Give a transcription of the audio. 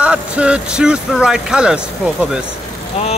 To choose the right colors for this?